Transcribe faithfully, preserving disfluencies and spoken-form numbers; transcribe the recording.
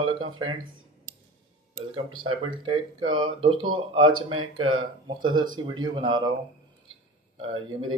Welcome friends, welcome to Cyber Tech। दोस्तों, आज मैं एक मुख्तसर सी वीडियो बना रहा हूँ। ये मेरे।